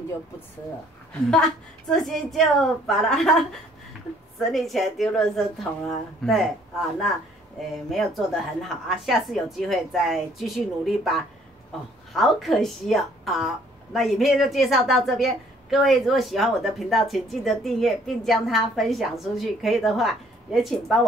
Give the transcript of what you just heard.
就不吃了，这些就把它整理起来丢垃圾桶了。对啊，那没有做得很好啊，下次有机会再继续努力吧。哦，好可惜哦。好，那影片就介绍到这边。各位如果喜欢我的频道，请记得订阅并将它分享出去。可以的话，也请帮我。